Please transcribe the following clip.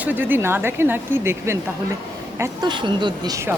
যদি না দেখেন আর কি দেখবেন তাহলে, এত সুন্দর দৃশ্য।